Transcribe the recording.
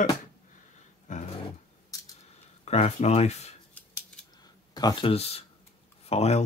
Craft knife, cutters, file.